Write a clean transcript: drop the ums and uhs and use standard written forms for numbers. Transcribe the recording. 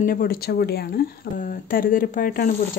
പൊടിച്ച പൊടിയാണ്, തരിതരിപ്പായിട്ടാണ് പൊടിച്ചത്.